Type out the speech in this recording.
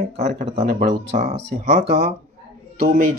कार्यकर्ता ने बड़े उत्साह से हाँ कहा तो मैं।